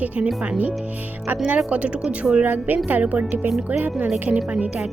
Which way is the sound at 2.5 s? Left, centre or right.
Right.